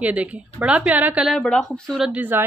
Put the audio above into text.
ये देखें, बड़ा प्यारा कलर, बड़ा खूबसूरत डिज़ाइन।